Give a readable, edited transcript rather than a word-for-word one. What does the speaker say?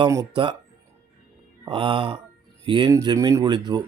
ಸುತ್ತಮುತ್ತ ಏನು ಜಮೀನುಗಳಿದ್ವು.